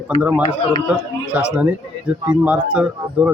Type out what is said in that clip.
15 मार्चपर्यंत शासनाने जे 3 मार्च 2.